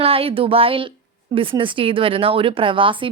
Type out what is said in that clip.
ദുബായിൽ ബിസിനസ് ചെയ്തു വരുന്ന ഒരു പ്രവാസി.